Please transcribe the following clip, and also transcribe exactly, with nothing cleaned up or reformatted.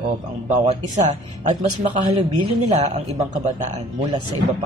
Loob ang bawat isa at mas makahalubilo nila ang ibang kabataan mula sa iba pa.